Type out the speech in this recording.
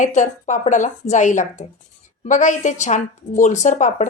नाहीतर पापडाला जाई लागते. बघा, इथे छान गोलसर पापड.